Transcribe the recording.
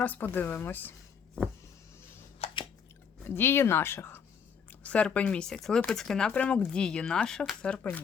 Зараз подивимось. Дії наших. Серпень місяць. Липецький напрямок, дії наших, серпень.